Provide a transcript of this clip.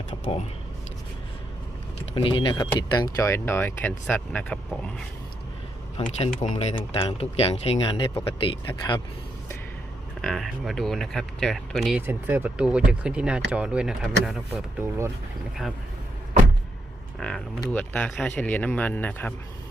ครับผม ตัวนี้นะครับติดตั้งจอ Android Kansas นะครับผม ฟังก์ชันปุ่มอะไรต่างๆ ทุกอย่างใช้งานได้ปกตินะครับ มาดูนะครับจะตัวนี้เซ็นเซอร์ประตูก็จะขึ้นที่หน้าจอด้วยนะครับ เวลาเราเปิดประตูรถเห็นไหมครับ เรามาดูอัตราค่าเฉลี่ยน้ำมันนะครับ